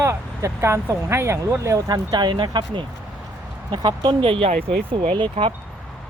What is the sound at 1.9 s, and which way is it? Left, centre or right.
Speech, right.